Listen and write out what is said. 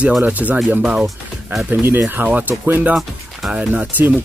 Wale wachezaji ambao pengine hawatokwenda na timu.